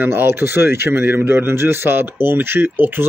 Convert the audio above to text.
6-sı 2024-cü il saat 12:30-a.